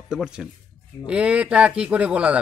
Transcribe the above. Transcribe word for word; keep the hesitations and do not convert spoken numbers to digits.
ভাবতে পারছেন? এটা কি করে বলা যাবে?